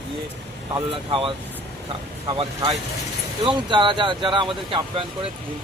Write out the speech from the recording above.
গিয়ে তালোলা খাবার খাই এবং যারা যারা আমাদেরকে আপ্যায়ন করে।